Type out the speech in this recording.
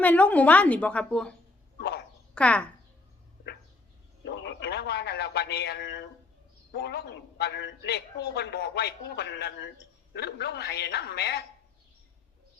แม่นลงหมู่บ้านนี่บ่ค่ะปู่ บอก ค่ะ ลงแล้วว่านั่นล่ะบัดนี้อัน ปู่ลงอันเลขปู่เพิ่นบอกไว้ปู่เพิ่นนั่นลืมลงให้นำแหม